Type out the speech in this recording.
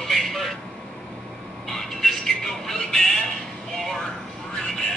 Face first. This could go really bad or really bad.